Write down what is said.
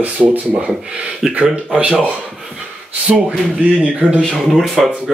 Das so zu machen. Ihr könnt euch auch so hinlegen, ihr könnt euch auch notfalls sogar